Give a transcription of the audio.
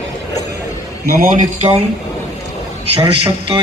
নমো নিত্যং সরস্বত্যৈ।